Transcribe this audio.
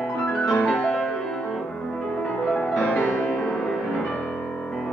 (no speech)